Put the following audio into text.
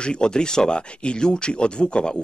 Od risova i ljuči od vukova u.